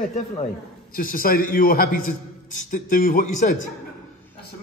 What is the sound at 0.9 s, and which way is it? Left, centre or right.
A man's voice, left.